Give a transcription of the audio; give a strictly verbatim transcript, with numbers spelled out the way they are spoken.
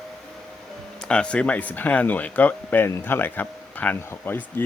อ่าซื้อมาอีก สิบห้า หน่วยก็เป็นเท่าไหร่ครับ พันหกร้อย